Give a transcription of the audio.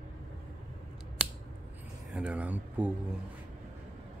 Ada lampu.